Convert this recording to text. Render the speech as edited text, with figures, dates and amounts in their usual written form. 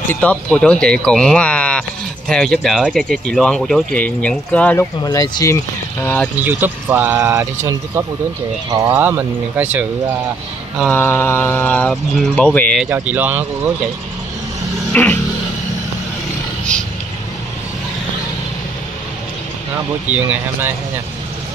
TikTok cô chú anh chị cũng theo giúp đỡ cho chị Loan của chú chị những cái lúc livestream YouTube và trên TikTok của chú anh chị thỏ mình cái sự bảo vệ cho chị Loan đó cô chú anh chị. Đó, buổi chiều ngày hôm nay nha.